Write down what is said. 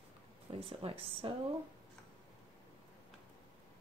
Place it like so.